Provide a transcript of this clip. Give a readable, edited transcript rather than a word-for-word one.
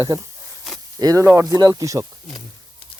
দেখেন, এই হলো অরিজিনাল কৃষক।